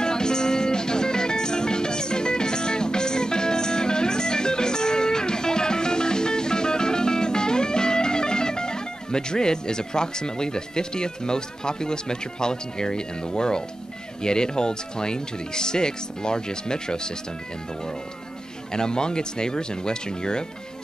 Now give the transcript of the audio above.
Madrid is approximately the 50th most populous metropolitan area in the world, yet it holds claim to the 6th largest metro system in the world. And among its neighbors in Western Europe,